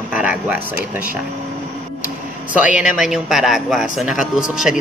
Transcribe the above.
Paraguas. So, ito siya. So, ayan naman yung paraguas. So, nakatusok siya dito.